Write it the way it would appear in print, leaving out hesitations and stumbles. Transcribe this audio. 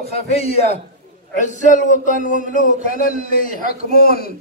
الخفية، عز الوطن وملوكنا اللي يحكمون.